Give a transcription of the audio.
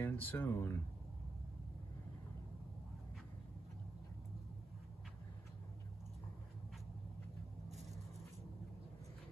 Soon.